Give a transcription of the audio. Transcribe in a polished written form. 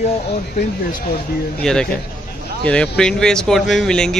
और print waste coat भी है। ये देखें, print waste coat में भी मिलेंगी।